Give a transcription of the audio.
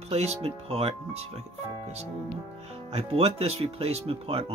Replacement part, let me see if I can focus a little more. I bought this replacement part.